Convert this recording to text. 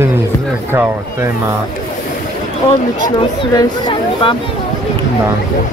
Kao tema. Odlično sve skupa. Da.